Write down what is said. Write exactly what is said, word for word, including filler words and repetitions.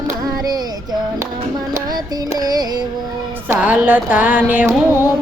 મારે જન્મ નથી લેવો. ચાલતાને હું.